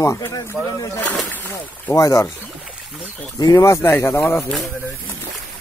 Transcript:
কমায় ধর। চিংড়ি মাছ নাই, সাদা মাছ আছে।